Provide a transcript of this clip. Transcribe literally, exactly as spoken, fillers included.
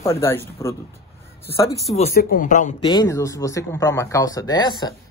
Qualidade do produto. Você sabe que se você comprar um tênis ou se você comprar uma calça dessa,